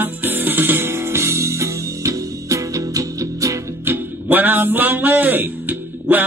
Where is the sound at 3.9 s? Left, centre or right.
Right.